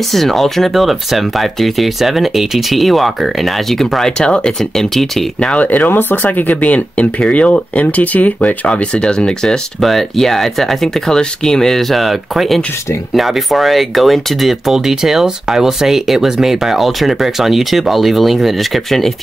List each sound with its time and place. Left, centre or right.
0.1 s speech: centre
4.6 s speech: centre
5.4 s speech: left
5.9 s speech: left; by 9.6 s centre
9.8 s speech: centre